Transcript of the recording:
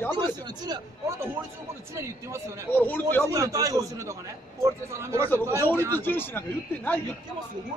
言ってますよね。あなた法律のこと常に言ってますよね。法律破れ逮捕するとかね。法律で定められて僕法律遵守なんか言ってないから。言ってますよ。法